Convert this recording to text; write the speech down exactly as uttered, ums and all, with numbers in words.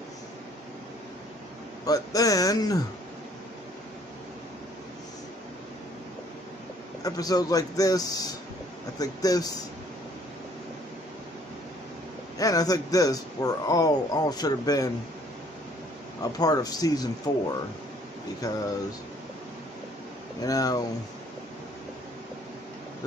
But then, episodes like this, I think this, and I think this were all, all should have been a part of season four, because, you know,